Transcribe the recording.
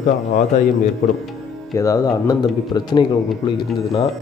ஆதாயம் ஏற்படும். ஏதாவது அண்ணன் தம்பி பிரச்சனைகள் உங்களுக்குள்ளே இருந்ததுன்னா.